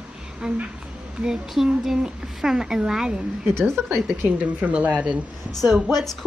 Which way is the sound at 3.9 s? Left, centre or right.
Right.